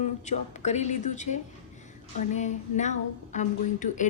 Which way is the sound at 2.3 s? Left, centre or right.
Left.